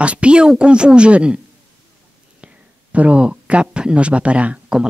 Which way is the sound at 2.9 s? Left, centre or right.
Right.